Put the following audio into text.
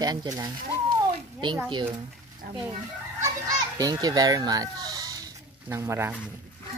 Angela. Thank you. Okay. Thank you very much. Ng marami.